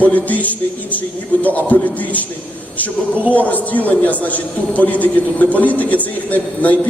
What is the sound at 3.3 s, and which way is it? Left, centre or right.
A man's voice, left.